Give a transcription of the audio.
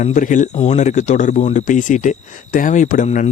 நண்பர்கள் ஓனருக்கு தொடர்பு கொண்டு பேசிட்டு தேவைப்படும்.